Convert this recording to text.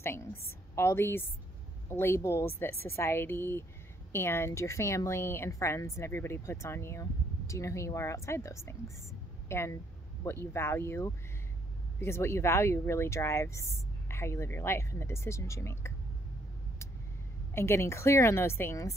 Things, all these labels that society and your family and friends and everybody puts on you. Do you know who you are outside those things and what you value? Because what you value really drives how you live your life and the decisions you make. And getting clear on those things.